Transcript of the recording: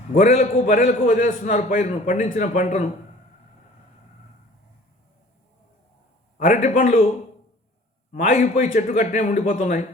గొర్రెలకు బర్రెలకు వదిలేస్తున్నారు పైరును, పండించిన పంటను. అరటి పండ్లు మాగిపోయి చెట్టు కట్టినే ఉండిపోతున్నాయి.